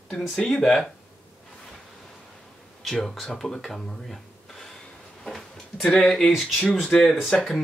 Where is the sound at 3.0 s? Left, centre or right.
Centre.